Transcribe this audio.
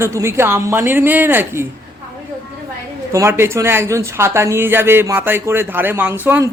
তুমি কি আম্বানির মেয়ে নাকি? তোমার পেছনে একজন ছাতা নিয়ে যাবে মাথায় করে ধারে মাংস আনতে।